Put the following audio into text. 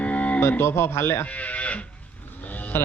เปิดตัวพ่อพันธุ์เลยอะ